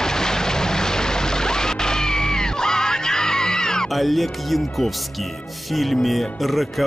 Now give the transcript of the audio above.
Олег Янковский в фильме «Роковой».